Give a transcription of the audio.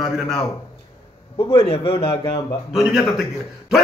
Naawe. Bobi Wine yavayo n'agamba. Tonyumya tategeera.